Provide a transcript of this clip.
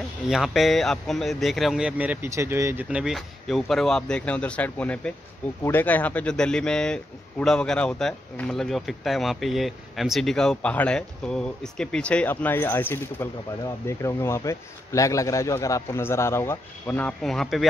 यहाँ पे आपको देख रहे होंगे मेरे पीछे जो ये जितने भी ये ऊपर है वो आप देख रहे हैं उधर साइड कोने पे, वो कूड़े का यहाँ पे जो दिल्ली में कूड़ा वगैरह होता है, मतलब जो फेंकता है वहाँ पे ये MCD का वो पहाड़ है। तो इसके पीछे ही अपना ये ICD Tughlakabad है, आप देख रहे होंगे वहाँ पे फ्लैग लग रहा है जो अगर आपको नज़र आ रहा होगा, वरना आपको वहाँ पे भी।